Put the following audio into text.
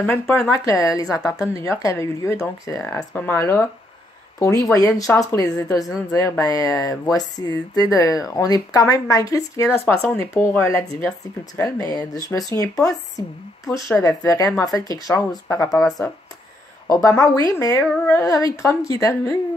Même pas un an que les attentats de New York avaient eu lieu, donc à ce moment-là, pour lui, il voyait une chance pour les États-Unis de dire, ben voici, on est quand même, malgré ce qui vient de se passer, on est pour la diversité culturelle, mais je me souviens pas si Bush avait vraiment fait quelque chose par rapport à ça. Obama, oui, mais avec Trump qui est arrivé.